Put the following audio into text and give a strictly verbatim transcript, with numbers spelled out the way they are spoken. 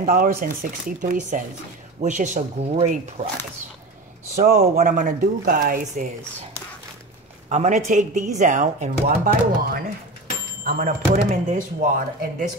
dollars and sixty-three cents, which is a great price. So what I'm gonna do, guys, is I'm gonna take these out, and one by one, I'm gonna put them in this water, in this.